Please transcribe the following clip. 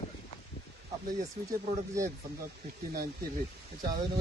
आपले SVचे प्रोडक्ट जे आहेत, समजा 59 ड्रिप, त्याच्या.